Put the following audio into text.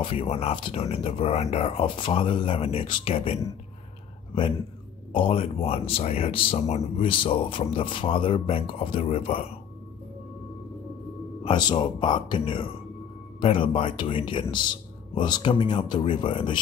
Coffee one afternoon in the veranda of Father Lavenuk's cabin, when all at once I heard someone whistle from the farther bank of the river. I saw a bark canoe, paddled by two Indians, was coming up the river in the